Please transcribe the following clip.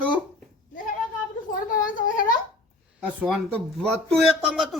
તું લે હેડો કે આ બધું ફોન કરવાનું છે, હેડો. આ સોન તો તું એક કામ કર, તું.